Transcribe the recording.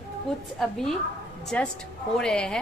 कुछ अभी जस्ट हो रहे हैं।